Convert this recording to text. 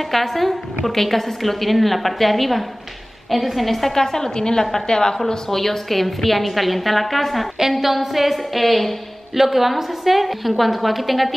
Casa, porque hay casas que lo tienen en la parte de arriba. Entonces en esta casa lo tienen en la parte de abajo los hoyos que enfrían y calientan la casa. Entonces lo que vamos a hacer en cuanto Joaquín tenga